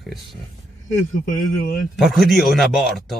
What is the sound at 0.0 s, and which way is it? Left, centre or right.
Speech, centre.